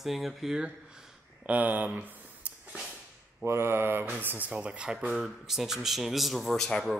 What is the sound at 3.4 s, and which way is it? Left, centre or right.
Speech, right.